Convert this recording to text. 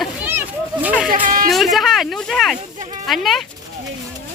Noor Jahan, Noor Jahan. Anne.